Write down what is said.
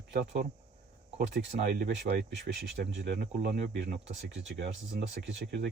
Platform. Cortex'in A55 ve A75 işlemcilerini kullanıyor. 1.8 GHz hızında 8 çekirdek.